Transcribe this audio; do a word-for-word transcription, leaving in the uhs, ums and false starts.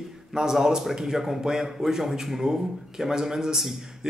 Nas aulas, para quem já acompanha, hoje é um ritmo novo, que é mais ou menos assim.